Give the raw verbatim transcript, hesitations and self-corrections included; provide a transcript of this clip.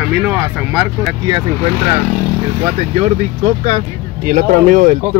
Camino a San Marcos. Aquí ya se encuentra el cuate Jordi Coca y el otro amigo del